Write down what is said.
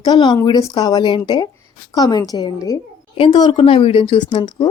ఇంకా long videos కావాలి అంటే కామెంట్ చేయండి. ఎంతవరకు నా వీడియోని చూసినందుకు.